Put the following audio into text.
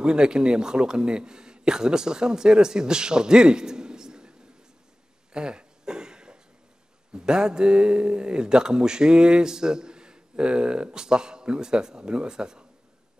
Win akken mexluq-nni ixdem-as lxir, netta yerra-as-t-id d ccer direct. Mbeɛd, yeldi aqemmuc-is, Musṭaḥ ben Uthatha, ben Uthatha.